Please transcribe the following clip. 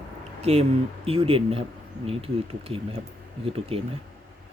เกม Eiyuden นะครับ นี่คือตัวเกมนะครับ นี่คือตัวเกมนะ